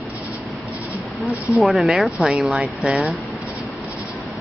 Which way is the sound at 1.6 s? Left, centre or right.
Centre.